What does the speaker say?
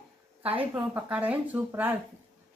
Cauliflower பக்கோடாயும் சூப்பராக இருக்குது.